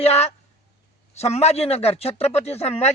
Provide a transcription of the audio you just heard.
या Sambhajinagar, Chhatrapati Sambhaji.